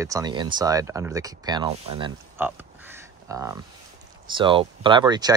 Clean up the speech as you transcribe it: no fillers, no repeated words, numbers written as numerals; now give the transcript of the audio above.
It's on the inside under the kick panel and then up. But I've already checked.